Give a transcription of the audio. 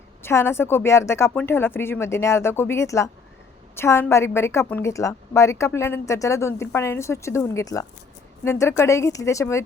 छान असा कोबी अर्धा कापून ठेवला फ्रीजमध्ये आणि अर्धा कोबी घेतला, छान बारीक बारीक कापून घेतला. बारीक कापल्यानंतर त्याला 2-3 पाण्याने स्वच्छ धुवून घेतला. नंतर कढई घेतली, त्याच्यामध्ये.